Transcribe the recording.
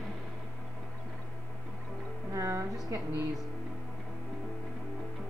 No, just getting these.